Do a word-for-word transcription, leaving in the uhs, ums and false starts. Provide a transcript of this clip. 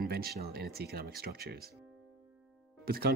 Conventional in its economic structures. But the